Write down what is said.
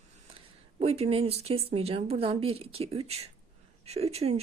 Bu ipimi henüz kesmeyeceğim. Buradan 1, 2, 3. Şu üçüncü.